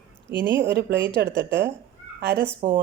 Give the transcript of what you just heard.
ഇനി ഒരു പ്ലേറ്റ് എടുത്തിട്ട് അര സ്പൂൺ.